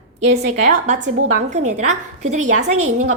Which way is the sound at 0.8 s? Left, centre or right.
Right.